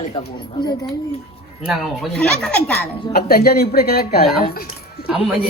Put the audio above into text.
இந்தாங்க அம்மா, கொஞ்சம் சாப்பிடுங்க. அத்தை நீ இப்படி கேட்காத. அம்மா.